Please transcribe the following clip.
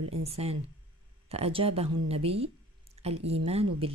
الإنسان؟ فأجابه النبي: الإيمان بالله.